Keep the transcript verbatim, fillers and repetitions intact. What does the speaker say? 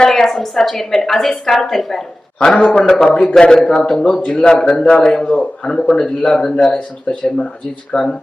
గ్రంథాలయ సంస్థ చైర్మన్ అజీజ్ ఖాన్ తెలిపారు. హనుమకొండ పబ్లిక్ గార్డెన్ ప్రాంతంలో జిల్లా గ్రంథాలయంలో హనుమకొండ జిల్లా గ్రంథాలయ సంస్థ చైర్మన్ అజీజ్ ఖాన్.